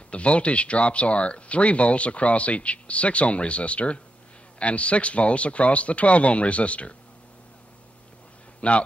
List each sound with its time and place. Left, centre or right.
0.1 s speech: left
8.5 s speech: left